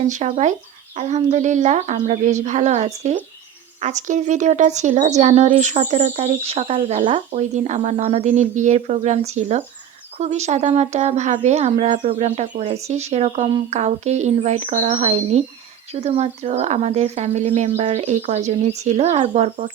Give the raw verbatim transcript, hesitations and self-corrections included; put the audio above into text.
সবাই? আলহামদুলিল্লাহ, আমরা বেশ ভালো আছি। আজকের ভিডিওটা ছিল জানুয়ারির সতেরো তারিখ সকালবেলা। ওই দিন আমার ননদিনীর বিয়ের প্রোগ্রাম ছিল। খুবই সাদামাটাভাবে আমরা প্রোগ্রামটা করেছি, সেরকম কাউকেই ইনভাইট করা হয়নি, শুধুমাত্র আমাদের ফ্যামিলি মেম্বার এই কয়জনই ছিল আর বরপক্ষ।